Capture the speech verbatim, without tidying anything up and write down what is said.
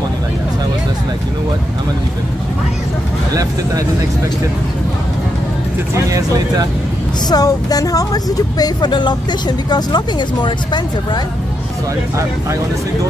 Money like that. So I was just like, you know what, I'm gonna leave it. I left it and I didn't expect it. thirteen years later. So then how much did you pay for the loctician? Because locking is more expensive, right? So I, I, I honestly don't.